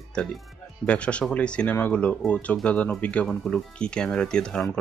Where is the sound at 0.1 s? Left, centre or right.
Centre.